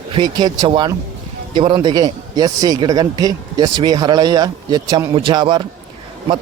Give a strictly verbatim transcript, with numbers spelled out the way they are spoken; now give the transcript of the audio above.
V K Chavan ಇವರೊಂದಿಗೆ S C Gidaganti, S V Haralayya, H M Mujawar.